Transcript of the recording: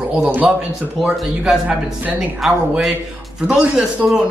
For all the love and support that you guys have been sending our way. For those of you that still don't